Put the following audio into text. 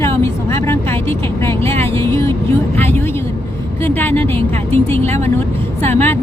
เรามีสุขภาพร่างกายที่แข็งแรงและอายุยืนขึ้นได้นั่นเองค่ะ จริง ๆ แล้วมนุษย์สามารถ